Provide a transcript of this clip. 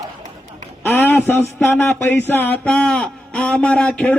આ સંસ્થાના પૈસા હતા. આ અમારા ખેડૂત.